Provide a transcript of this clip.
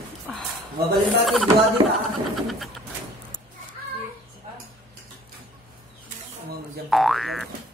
Mabalin ba ito? Dua di ba?